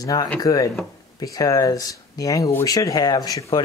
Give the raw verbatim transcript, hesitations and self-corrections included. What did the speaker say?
Not good, because the angle we should have should put